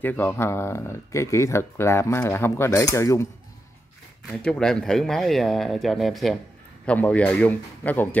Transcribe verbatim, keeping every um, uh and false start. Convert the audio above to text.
Chứ còn cái kỹ thuật làm là không có để cho rung. Chút để mình thử máy cho anh em xem, không bao giờ rung, nó còn.